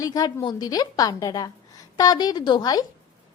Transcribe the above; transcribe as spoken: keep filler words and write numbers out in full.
কালীঘাট মন্দিরের পাণ্ডারা। তাদের দোহাই।